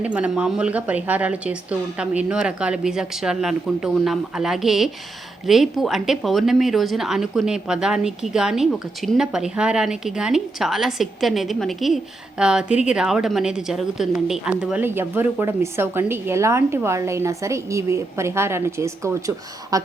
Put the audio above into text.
మనం మామూలుగా పరిహారాలు చేస్తూ ఉంటాం, ఎన్నో రకాల బీజాక్షరాలను అనుకుంటూ ఉన్నాం. అలాగే రేపు అంటే పౌర్ణమి రోజున అనుకునే పదానికి కానీ ఒక చిన్న పరిహారానికి కానీ చాలా శక్తి అనేది మనకి తిరిగి రావడం అనేది జరుగుతుందండి. అందువల్ల ఎవ్వరూ కూడా మిస్ అవ్వకండి. ఎలాంటి వాళ్ళైనా సరే ఈ పరిహారాన్ని చేసుకోవచ్చు.